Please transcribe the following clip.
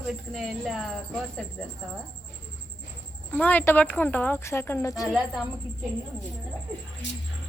పెట్టుకునే వెళ్ళి ఆ కోర్సెట్ తెస్తావా? మా ఇట్ట పట్టుకుంటావా ఒక సెకండ్ వచ్చి? లేకపోతే అమ్మకి ఇచ్చేయండి.